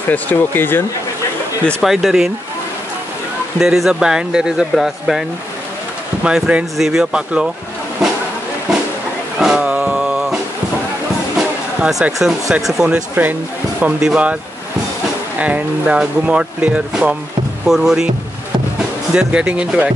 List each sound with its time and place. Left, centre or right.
0.1 s speech: left
1.8 s speech: centre
3.5 s speech: centre
6.2 s speech: centre
9.4 s a sound: centre
11.3 s speech: centre
13.1 s speech: right
15.3 s speech: centre
19.1 s speech: centre